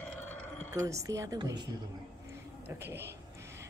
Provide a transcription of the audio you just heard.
It goes the other way. Goes the other way. Okay.